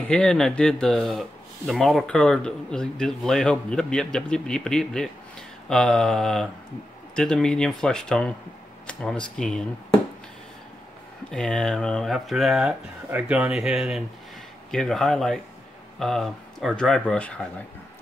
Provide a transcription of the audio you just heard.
Ahead and I did the model color, the Vallejo, did the medium flesh tone on the skin, and after that I gone ahead and gave it a highlight, or dry brush highlight.